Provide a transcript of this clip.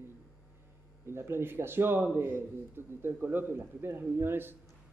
En la planificación de todo el coloquio, en las primeras reuniones,